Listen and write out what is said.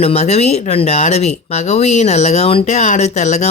మగవి, 2 ఆడవి. మగవి నల్లగా ఉంటే ఆడవి తెల్లగా.